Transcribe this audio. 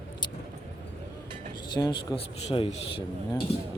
Ciężko z przejściem, nie?